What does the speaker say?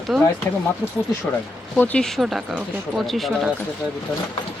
Price থাকবে মাত্র 2500 টাকা। 2500 টাকা, ওকে, 2500 টাকা। আছে এটার ভিতরে।